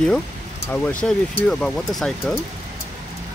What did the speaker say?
I will share with you about water cycle.